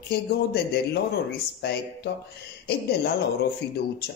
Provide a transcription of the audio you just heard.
che gode del loro rispetto e della loro fiducia.